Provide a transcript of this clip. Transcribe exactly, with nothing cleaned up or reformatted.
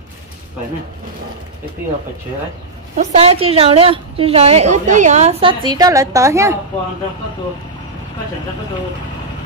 Phải nè. Cái tiêu phải chế đấy. Nó sai chị rau đấy, chị rau ướt tí giờ sao chỉ cho lại tỏi ha.